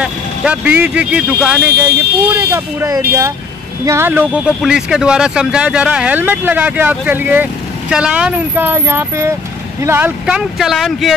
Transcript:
या बीज की दुकानें गए, ये पूरे का पूरा एरिया यहाँ लोगों को पुलिस के द्वारा समझाया जा रहा है। हेलमेट लगा के आप चलिए, चालान उनका यहाँ पे फिलहाल कम चालान किए।